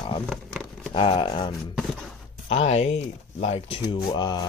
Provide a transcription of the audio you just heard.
I like to,